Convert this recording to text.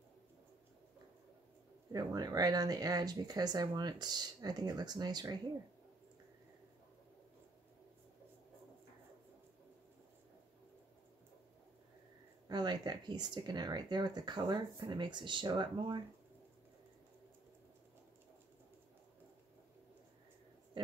I don't want it right on the edge because I think it looks nice right here. I like that piece sticking out right there with the color. Kind of makes it show up more. I